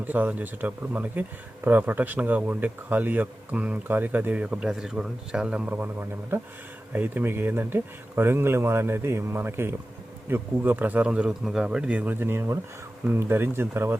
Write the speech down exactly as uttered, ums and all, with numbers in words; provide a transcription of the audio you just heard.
సాధన చేసేటప్పుడు మనకి ప్రొటెక్షన్గా ఉండే కాళీ యొక్క కాళికాదేవి యొక్క బ్రాస్లెట్ కూడా చాలా నెంబర్ వన్గా ఉండే. అయితే మీకు ఏంటంటే కరుంగలి మాల అనేది మనకి ఎక్కువగా ప్రసారం జరుగుతుంది కాబట్టి దీని గురించి నేను కూడా ధరించిన తర్వాత.